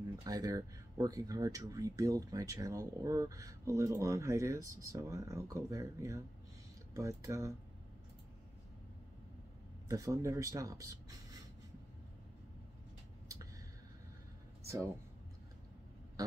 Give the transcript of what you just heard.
Either working hard to rebuild my channel or a little on hiatus, so I'll go there, yeah. But the fun never stops. So,